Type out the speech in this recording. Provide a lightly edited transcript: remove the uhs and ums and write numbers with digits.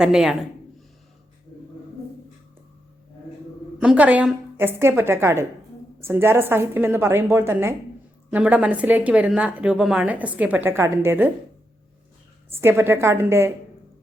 തന്നെയാണ്. നമുക്കറിയാം, SK Pottekkatt സഞ്ചാര സാഹിത്യം എന്ന് പറയുമ്പോൾ തന്നെ നമ്മുടെ മനസ്സിലേക്ക് വരുന്ന രൂപമാണ് SK പൊറ്റക്കാടിന്റേത്. SK പൊറ്റക്കാടിന്റെ